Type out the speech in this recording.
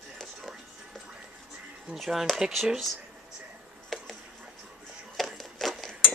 And drawing pictures?